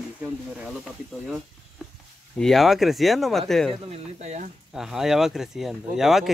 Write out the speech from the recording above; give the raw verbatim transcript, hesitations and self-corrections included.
Bendición que me regaló Papito Dios. Y ya va creciendo, Mateo. Va creciendo, mi nenita, ya. Ajá, ya va creciendo. Ya va.